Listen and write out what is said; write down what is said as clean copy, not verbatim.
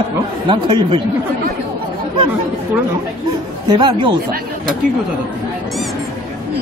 何回言えばいいの？これの手羽餃子。焼き餃子だって。